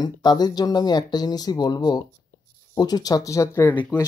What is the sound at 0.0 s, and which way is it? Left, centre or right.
Speech, left.